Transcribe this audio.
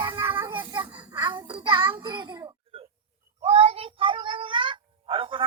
আমাকে একটা আম, দুটো আম কিনে দিল। ওই যে ফারুক আছে না?